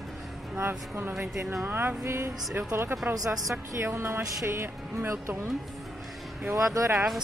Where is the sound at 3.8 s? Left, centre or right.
Right.